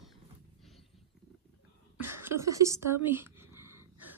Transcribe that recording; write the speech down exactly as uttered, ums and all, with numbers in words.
Look at his tummy.